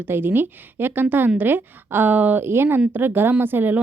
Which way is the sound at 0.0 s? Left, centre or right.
Right.